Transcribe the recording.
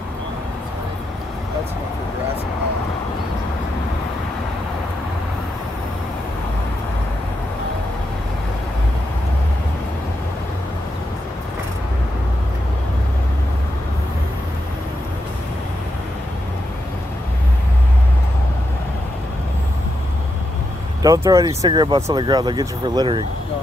That's not for grass. Don't throw any cigarette butts on the ground. They'll get you for littering.